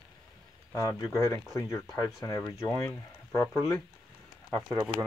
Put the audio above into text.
You go ahead and clean your pipes in every joint properly. After that, we're going